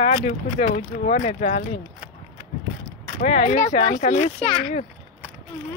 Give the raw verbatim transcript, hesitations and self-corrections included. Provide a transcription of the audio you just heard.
Hadi ukuje uone darling. Where are you, Shan? Can we see you?